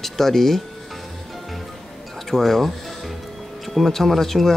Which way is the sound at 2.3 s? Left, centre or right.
Centre.